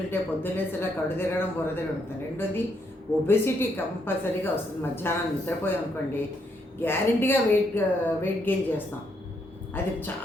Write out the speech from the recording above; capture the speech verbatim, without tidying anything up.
అంటే పొద్దున్నే కళ్ళు తిరగడం, బుర్ర తిరగడం. రెండోది ఒబెసిటీ కంపల్సరీగా వస్తుంది. మధ్యాహ్నం నిద్రపోయాం అనుకోండి, గ్యారంటీగా wait weight gain చేస్తాం. అది చాలా.